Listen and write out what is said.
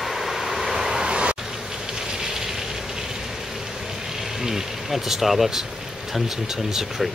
Went to Starbucks, tons and tons of cream.